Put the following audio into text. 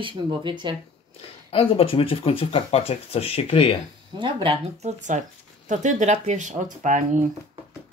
Bo wiecie. Ale zobaczymy, czy w końcówkach paczek coś się kryje. Dobra, no to co? To ty drapiesz od pani.